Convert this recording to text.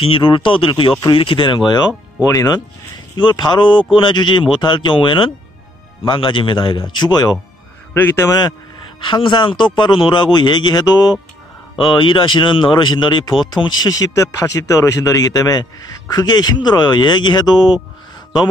비닐을 떠들고 옆으로 이렇게 되는 거예요. 원인은 이걸 바로 끊어주지 못할 경우에는 망가집니다. 이거 죽어요. 그렇기 때문에 항상 똑바로 놓으라고 얘기해도 일하시는 어르신들이 보통 70대 80대 어르신들이기 때문에 그게 힘들어요. 얘기해도 너무.